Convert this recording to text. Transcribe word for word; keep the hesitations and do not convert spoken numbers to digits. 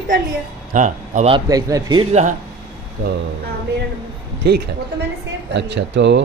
कर लिया। हाँ, अब आपका इसमें फीड रहा तो। हाँ, मेरा नंबर। ठीक है। वो तो मैंने सेव कर। अच्छा, तो।